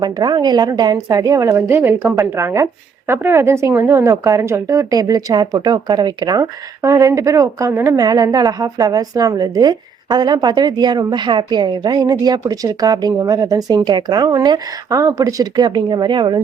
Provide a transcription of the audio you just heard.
பண்றான். அங்கே எல்லாரும் டான்ஸ் ஆடி அவளை வந்து welcome பண்றாங்க. அப்புறம் ரதன் சிங் வந்து வந்து உட்காருன்னு சொல்லிட்டு ஒரு டேபிள் சேர் போட்டு உட்கார வைக்கிறான். ரெண்டு பேரும் உட்காந்தோன்னே மேலே இருந்து அழகா ஃப்ளவர்ஸ்லாம் விழுது. அதெல்லாம் பார்த்துட்டு தியா ரொம்ப ஹாப்பி ஆயிடுறா. என்ன தியா பிடிச்சிருக்கா அப்படிங்கிற மாதிரி ரதன் சிங் கேட்குறான். உடனே பிடிச்சிருக்கு அப்படிங்கிற மாதிரி அவளும்.